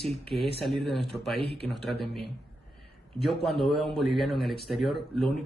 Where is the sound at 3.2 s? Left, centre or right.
Centre.